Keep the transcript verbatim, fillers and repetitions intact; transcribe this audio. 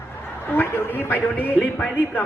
ไปเดี๋ยวนี้ไปเดี๋ยวนี้ รีบไปรีบกลับ